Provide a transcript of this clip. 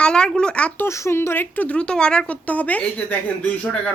কালারগুলো এত সুন্দর, একটু দ্রুত অর্ডার করতে হবে। এই যে দেখেন 200 টাকার।